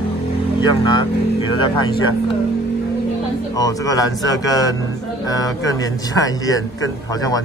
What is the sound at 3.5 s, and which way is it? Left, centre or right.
A man's voice, centre.